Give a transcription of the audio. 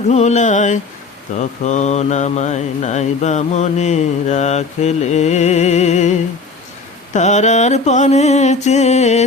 ঘোলায়, তখন আমায় নাইবা মনে রাখলে। তারার পানে চেয়ে।